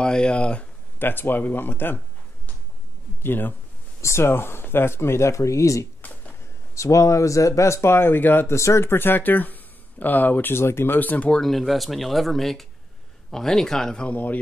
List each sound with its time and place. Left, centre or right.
0.0 s speech: centre
0.9 s speech: left
3.2 s speech: left
8.5 s speech: left; by 11.4 s centre
11.4 s speech: centre
14.0 s speech: left